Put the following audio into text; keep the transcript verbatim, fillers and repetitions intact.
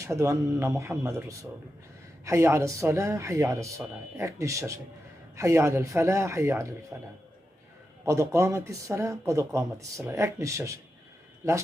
আশহাদু আন্না মুহাম্মাদ রাসূলুল্লাহ, হাইয়া আলাস সালাহ, হাইয়া আলাস সালাহ, এক নিঃশ্বাসে। হাইয়া আলাল ফালাহ, হাইয়া আলাল ফালাহ, কদ কামাতিস সালাহ, কদ কামাতিস সালাহ, এক নিঃশ্বাসে। লাস্ট।